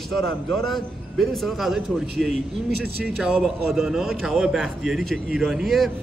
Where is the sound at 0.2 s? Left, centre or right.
Centre.